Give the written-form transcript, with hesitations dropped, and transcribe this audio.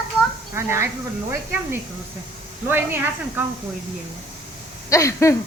અને આટલું બધું લોહી કેમ નીકળ્યું છે? લોહી ની હાસે ને કંકુ દે.